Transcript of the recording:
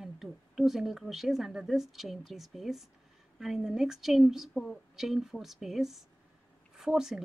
And 2 single crochets under this chain 3 space, and in the next chain 4 space, 4 single.